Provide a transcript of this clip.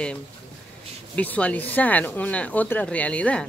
Visualizar una otra realidad.